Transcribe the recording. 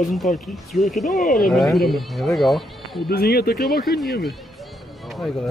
Não tá aqui. Esse jogo aqui é da hora, aventura, mano. É legal. O desenho até que é bacaninha, velho. Aí, galera.